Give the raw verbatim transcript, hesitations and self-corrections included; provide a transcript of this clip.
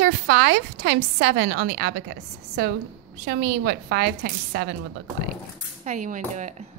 Five times seven on the abacus. So show me what five times seven would look like. How do you want to do it?